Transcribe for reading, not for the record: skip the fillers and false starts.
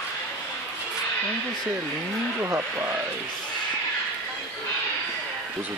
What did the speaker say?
Como você é lindo, rapaz. Uso.